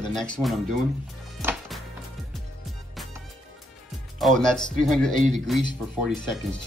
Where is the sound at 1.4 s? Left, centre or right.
Centre.